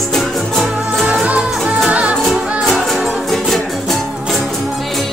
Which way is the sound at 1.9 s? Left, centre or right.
Right.